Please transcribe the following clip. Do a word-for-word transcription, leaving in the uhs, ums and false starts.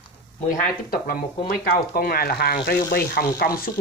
mười hai tiếp tục là một con máy câu, con này là hàng Ryobi Hồng Kông xuất.